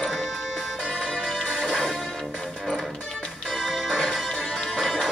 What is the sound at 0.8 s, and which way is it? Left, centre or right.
Music, centre.